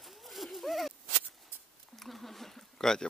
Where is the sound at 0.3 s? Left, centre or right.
Centre.